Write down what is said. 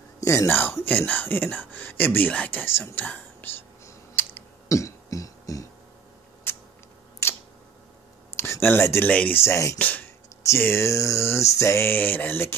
You know. It be like that sometimes. Now let the lady say, juicy. Now look.